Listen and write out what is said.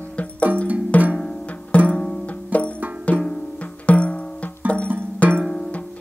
(no speech)